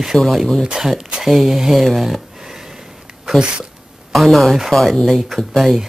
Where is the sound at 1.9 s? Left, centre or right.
Centre.